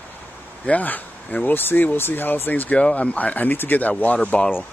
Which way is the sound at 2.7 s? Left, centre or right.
Left.